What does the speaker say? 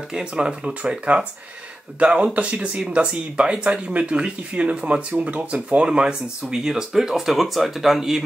Games, sondern einfach nur Trade Cards. Der Unterschied ist eben, dass sie beidseitig mit richtig vielen Informationen bedruckt sind. Vorne meistens, so wie hier das Bild, auf der Rückseite dann eben.